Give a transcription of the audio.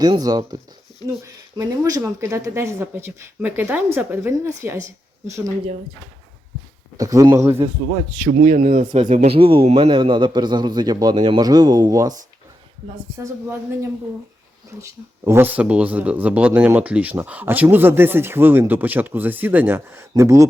Один запит. Ну, ми не можемо вам кидати 10 запитів. Ми кидаємо запит, ви не на зв'язі. Ну що нам робити? Так ви могли з'ясувати, чому я не на зв'язі. Можливо, у мене треба перезагрузити обладнання, можливо, у вас. У нас все з обладнанням було. Отлично. У вас все було з обладнанням отлично. А чому за 10 хвилин до початку засідання не було